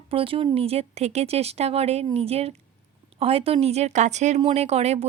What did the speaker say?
প্রচুর নিজের থেকে চেষ্টা করে, নিজের হয়তো নিজের কাছের মনে করে।